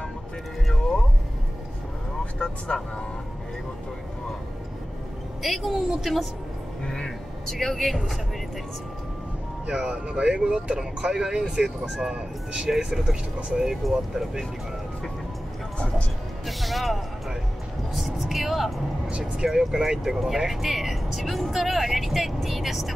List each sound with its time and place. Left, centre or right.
2.3 s speech: left
5.4 s speech: centre
6.8 s vehicle: centre
7.4 s speech: centre
9.7 s speech: right
16.4 s speech: centre
19.0 s speech: right
19.4 s speech: centre